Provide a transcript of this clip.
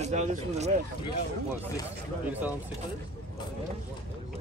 Now this for the rest. What, six? You sell them 600?